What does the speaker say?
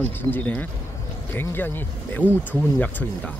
진진에 굉장히 매우 좋은 약초입니다.